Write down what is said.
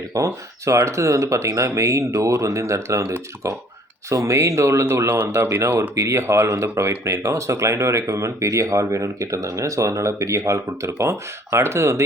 இருக்கோம். ஸோ அடுத்தது வந்து பார்த்திங்கன்னா மெயின் டோர் வந்து இந்த இடத்துல வந்து வச்சுருக்கோம். ஸோ மெயின் டோர்லேருந்து உள்ளே வந்தால் அப்படின்னா ஒரு பெரிய ஹால் வந்து ப்ரொவைட் பண்ணியிருக்கோம். ஸோ கிளைண்டோட ரெக்குவயர்மெண்ட் பெரிய ஹால் வேணும்னு கேட்டிருந்தாங்க. ஸோ அதனால் பெரிய ஹால் கொடுத்துருக்கோம். அடுத்தது வந்து